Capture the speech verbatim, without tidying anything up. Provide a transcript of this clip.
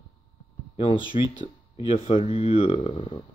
Et ensuite, il a fallu euh,